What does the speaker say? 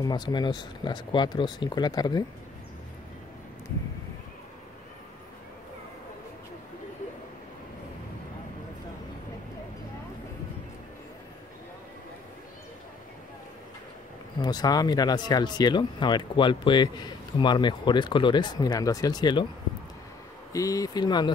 Más o menos las 4 o 5 de la tarde. Vamos a mirar hacia el cielo, a ver cuál puede tomar mejores colores mirando hacia el cielo y filmando.